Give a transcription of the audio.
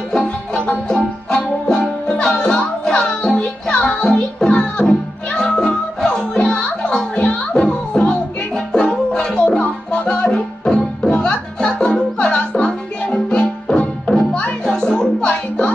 さあさあ、おいたおいた、やーとやとやと。三軒町の丹波狩り、曲がった角から三軒目、お前の商売。